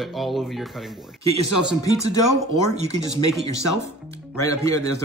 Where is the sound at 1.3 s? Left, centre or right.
Left.